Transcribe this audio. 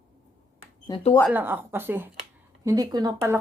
Natuwa lang ako kasi hindi ko na pala.